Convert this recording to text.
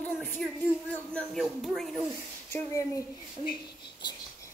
If you're new real numb your brain. Jump at me. I mean.